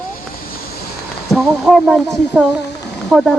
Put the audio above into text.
저만치서 커다란.